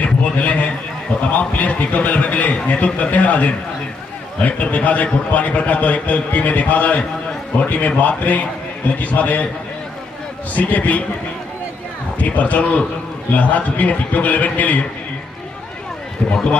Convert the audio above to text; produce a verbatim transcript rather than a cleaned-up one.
Football खेले हैं और तमाम players TikTok eleven के लिए नेतृत्व करते हैं राजेंद्र। एक तरफ देखा जाए खुटपानी प्रकार तो एक तरफ टीम में देखा जाए और टीम में बात करें तो जिस बात है सीकेपी की परचम लहरा चुकी है टिकटॉक इलेवन के लिए। तो मोटू।